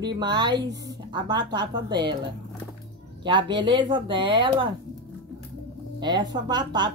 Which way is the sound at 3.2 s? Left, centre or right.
Centre.